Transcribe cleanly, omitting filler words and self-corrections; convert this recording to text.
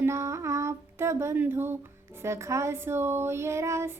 आप्तबंधू सखा सोयरा.